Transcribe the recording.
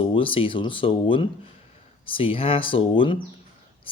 400 450